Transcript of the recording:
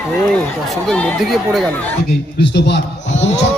ও, দর্শকদের মধ্যে গিয়ে পড়ে গেল। থেকে ক্রিস্টোফার।